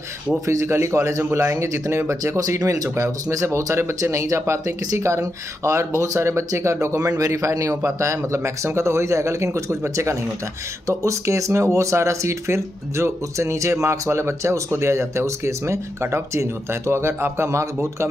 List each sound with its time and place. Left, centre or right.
0.5 s speech: right
2.9 s speech: right